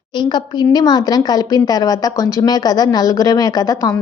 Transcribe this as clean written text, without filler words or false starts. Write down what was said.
ఇంకా పిండి మాత్రం కలిపిన తర్వాత కొంచెమే కదా, నలుగురమే కదా,